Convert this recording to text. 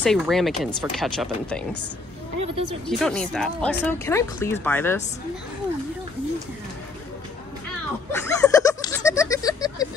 Say ramekins for ketchup and things. I know, but those are You don't need that. Also, can I please buy this? No, you don't need that. Ow.